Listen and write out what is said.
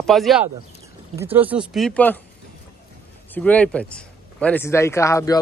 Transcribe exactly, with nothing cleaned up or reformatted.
Rapaziada, o Gui trouxe uns pipa. Segura aí, Pets. Mano, esses daí com a rabiola.